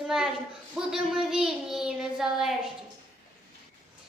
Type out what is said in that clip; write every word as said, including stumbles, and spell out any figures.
Безмежно, будемо вільні і незалежні.